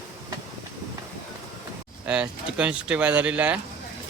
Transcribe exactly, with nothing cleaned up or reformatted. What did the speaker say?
Chicken sixty five झालेलं आहे.